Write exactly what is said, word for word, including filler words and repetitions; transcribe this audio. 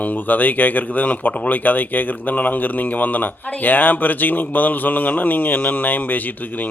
உங்கள் கதையை கேட்கறதுக்கு தான், பொட்டை பிள்ளை கதையை கேட்கறதுக்கு தான் நான் அங்கேருந்து இங்கே வந்தேன். ஏன் பிரச்சனைக்கு பதில் சொல்லுங்கன்னா நீங்கள் என்னென்ன நியாயம் பேசிகிட்டு இருக்கிறீங்க?